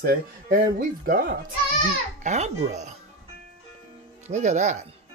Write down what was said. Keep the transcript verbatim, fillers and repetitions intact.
Say, and we've got the Abra. Look at that.